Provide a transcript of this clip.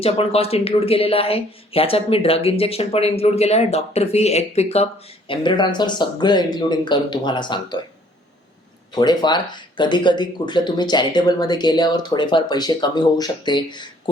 पण cost include केलेलं आहे. ह्याच्यात मी ड्रग इंजेक्शन पण इन्क्लूड केलं आहे, doctor fee, egg pickup, embryo transfer सगळं इन्क्लुडिंग करून तुम्हाला सांगतोय. थोडेफार कधी कधी कुठलं तुम्ही चॅरिटेबलमध्ये केल्यावर थोडेफार पैसे कमी होऊ शकते.